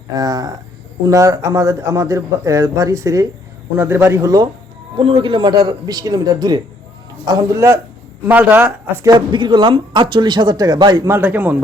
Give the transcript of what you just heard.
উনার আমাদের বাড়ি ছেড়ে ওনাদের বাড়ি হলো 15 কিলোমিটার 20 কিলোমিটার দূরে। আলহামদুলিল্লাহ মালটা আজকে বিক্রি করলাম 48,000 টাকা। ভাই মালটা কেমন?